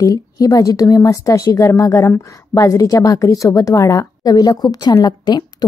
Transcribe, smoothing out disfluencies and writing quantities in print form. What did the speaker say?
ही भाजी तुम्ही मस्त अशी गरमागरम बाजरीच्या भाकरीसोबत वाढा, चवीला खूप छान लागते.